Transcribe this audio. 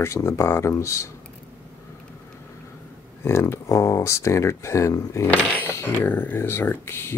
In the bottoms, and all standard pin. And here is our key.